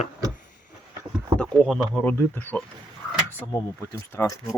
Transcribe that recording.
Такого нагородити, що самому потім страшно.